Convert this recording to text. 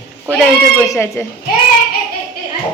কোথায় উঠে বসে আছে?